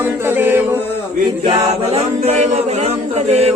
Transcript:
तदेव विद्याबलं दैवबलं तदेव.